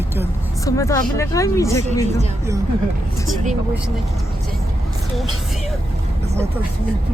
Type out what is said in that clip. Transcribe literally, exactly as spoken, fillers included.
Samet abiyle kaymayacak mıydım? Çileğin boşuna gitmeyecek. Soğuk. Zaten soğuk.